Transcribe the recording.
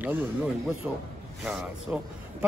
Allora noi in questo caso